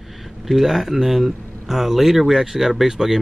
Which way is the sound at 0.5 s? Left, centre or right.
Centre.